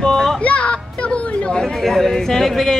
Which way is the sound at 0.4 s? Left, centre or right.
Left.